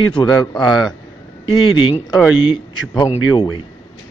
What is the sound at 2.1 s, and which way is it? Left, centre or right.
Speech, centre.